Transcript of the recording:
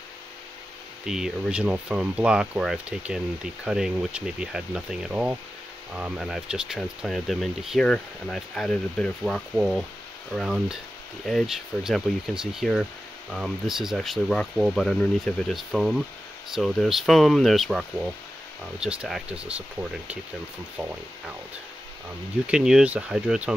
The original foam block, where I've taken the cutting, which maybe had nothing at all, and I've just transplanted them into here, and I've added a bit of rock wool around the edge. For example, you can see here, this is actually rock wool, but underneath of it is foam. So there's foam, there's rock wool, just to act as a support and keep them from falling out. You can use the Hydroton